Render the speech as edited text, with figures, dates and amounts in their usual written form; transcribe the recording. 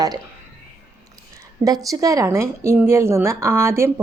ഡച്ചുകാരാണ് ഇന്ത്യയിൽ നിന്ന് ആദ്യം.